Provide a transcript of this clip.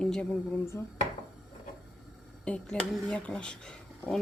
İnce bulgurumuzu ekledim. Bir yaklaşık 10.